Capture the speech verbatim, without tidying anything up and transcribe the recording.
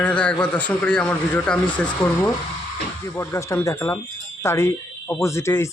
একবার দর্শন করেই আমার ভিডিওটা আমি শেষ করব। যে বটগাছটা আমি দেখালাম তারই অপোজিটে।